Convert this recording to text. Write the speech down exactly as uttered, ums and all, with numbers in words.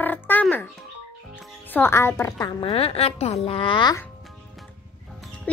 Pertama. Soal pertama adalah.